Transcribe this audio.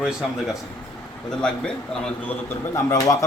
রয়েছে আমাদের কাছে, ওদের লাগবে তারা আমাদের যোগাযোগ করবেন। আমরা ওয়াকার।